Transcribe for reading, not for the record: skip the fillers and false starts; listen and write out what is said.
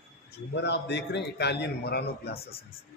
झूमर आप देख रहे हैं Italian Murano glasses हैं।